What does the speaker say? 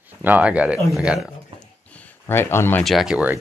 No, I got it. Oh, you got it? Okay. Right on my jacket where I